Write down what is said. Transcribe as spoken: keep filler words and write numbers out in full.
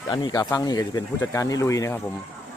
อันนี้กับฟังนี่ก็จะเป็นผู้จัดการนิลุยนะครับผม